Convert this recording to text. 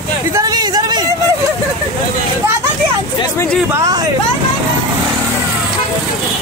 इधर भी, इधर भी। Jasmine ji bye. Bye bye.